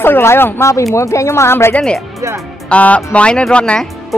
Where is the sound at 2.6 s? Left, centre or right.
Left.